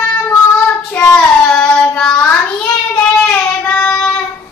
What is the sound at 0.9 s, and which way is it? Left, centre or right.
Child singing, centre.